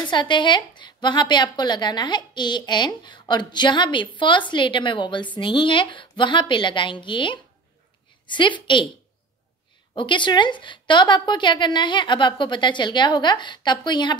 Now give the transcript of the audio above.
आते हैं वहां पे आपको लगाना है AN, और जहां पे फर्स्ट लेटर में वॉवल्स नहीं है वहां पे लगाएंगे सिर्फ ए। ओके स्टूडेंट्स, तो अब आपको क्या करना है, अब आपको पता चल गया होगा। तो आपको यहाँ।